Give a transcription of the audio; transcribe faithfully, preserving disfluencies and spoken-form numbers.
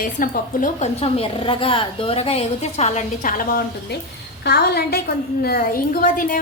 వేసిన పప్పులు కొంచెం ఎర్రగా దోరగా ఎగితే చాలండి, చాలా బాగుంటుంది. కావాలంటే కొంచెం ఇంగువ తినే.